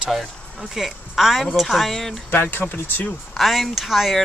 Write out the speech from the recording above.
Tired. Okay, I'm tired. Bad Company 2. I'm tired.